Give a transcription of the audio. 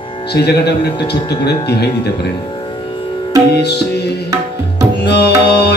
সেই জায়গাটা আপনি একটা ছোট্ট করে তিহাই দিতে পারেন। এসে।